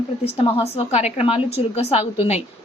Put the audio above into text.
ప్రతిష్ఠ మహోత్సవ కార్యక్రమాలు చురుగ్గా సాగుతున్నాయి.